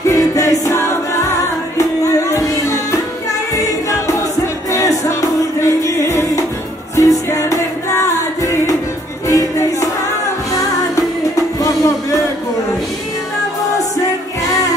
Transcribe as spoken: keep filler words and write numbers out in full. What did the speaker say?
Que tem saudade, que ainda você pensa muito em mim. Diz que é verdade, que tem saudade. Só comigo. Ainda você quer.